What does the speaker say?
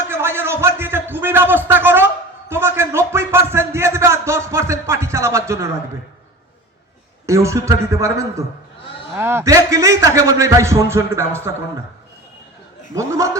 ভাইজান অফার দিয়েছে, তুমি ব্যবস্থা করো, তোমাকে 90% দিয়ে দেবে আর 10% পার্টি চালাবার জন্য রাখবে। এই ওষুধটা দিতে পারবেন তো? দেখলেই তাকে বলবে, ভাই শোন শোন, একটু ব্যবস্থা কর না। বন্ধু বান্ধব।